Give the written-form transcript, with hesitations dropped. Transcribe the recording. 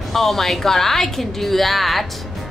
Oh my God, I can do that.